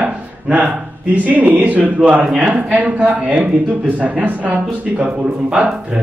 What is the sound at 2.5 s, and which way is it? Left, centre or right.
A man's voice, right.